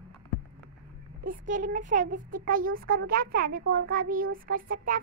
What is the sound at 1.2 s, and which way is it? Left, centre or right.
A child's voice, right.